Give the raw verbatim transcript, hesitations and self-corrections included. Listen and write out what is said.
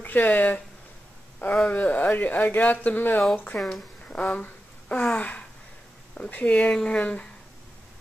Okay, uh, I, I got the milk and, um, uh, I'm peeing and.